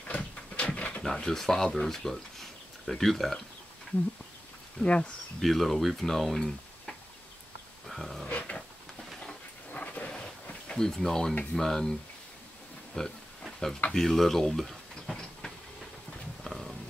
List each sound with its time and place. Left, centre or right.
0.1 s a sound: left
1.0 s speech: centre
4.8 s speech: left
5.4 s speech: centre
7.8 s dog: centre
8.3 s dog: left
9.7 s a sound: left
10.8 s speech: centre
12.9 s a sound: centre
13.9 s tick-tock: centre
16.4 s roaring cats: centre